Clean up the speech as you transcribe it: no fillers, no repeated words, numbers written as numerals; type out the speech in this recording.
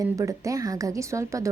ಬೆಂದ್ಬಿಡುತ್ತೆ. ಹಾಗಾಗಿ ಸ್ವಲ್ಪ.